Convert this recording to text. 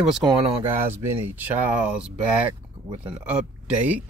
What's going on, guys? Benny Childs back with an update.